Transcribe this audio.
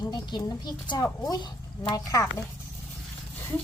ได้กิ๋นน้ำพริกเจ้า อุ้ย หลายคาบเลย